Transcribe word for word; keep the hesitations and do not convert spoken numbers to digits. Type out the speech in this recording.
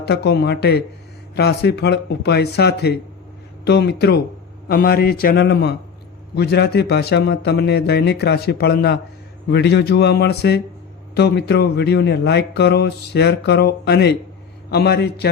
જાતકો માટે રાશિફળ ઉપાય સાથે. તો મિત્રો, અમારી ચેનલમાં ગુજરાતી ભાષામાં તમને દૈનિક રાશિફળના વિડીયો જોવા મળશે. તો મિત્રો, વિડીયોને લાઈક કરો, શેર કરો અને અમારી.